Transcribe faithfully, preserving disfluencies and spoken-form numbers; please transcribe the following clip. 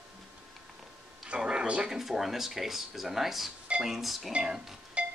What we're looking for in this case is a nice clean scan.